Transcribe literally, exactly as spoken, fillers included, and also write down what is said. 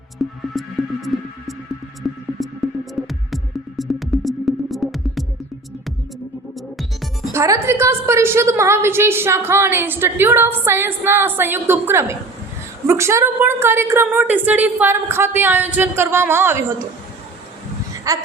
ભારત વિકાસ પરિષદ મહાવિજય શાખા અને ઇન્સ્ટિટ્યૂટ ઓફ સાયન્સના સંયુક્ત ઉપક્રમે વૃક્ષારોપણ કાર્યક્રમનું ટીસીડી ફાર્મ ખાતે આયોજન કરવામાં આવ્યું હતું. આ.